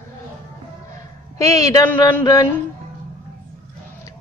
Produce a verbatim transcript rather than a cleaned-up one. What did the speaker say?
Hey, run, run, run.